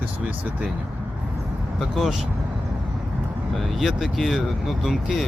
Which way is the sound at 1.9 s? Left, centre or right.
Centre.